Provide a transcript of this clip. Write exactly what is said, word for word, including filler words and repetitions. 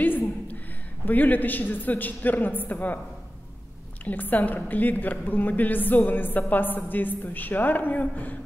Жизнь. В июле тысяча девятьсот четырнадцатого Александр Гликберг был мобилизован из запаса в действующую армию.